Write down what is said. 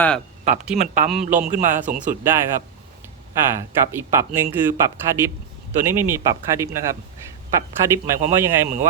ปรับที่มันปั๊มลมขึ้นมาสูงสุดได้ครับ กับอีกปรับหนึ่งคือปรับค่า diff ตัวนี้ไม่มีปรับค่า diff นะครับ ปรับค่า diff หมายความว่ายังไงเหมือนว่า